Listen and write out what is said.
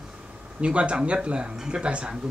Nhưng quan trọng nhất là cái tài sản của.